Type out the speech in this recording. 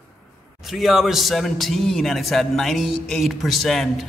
3 hours 17 and it's at 98%.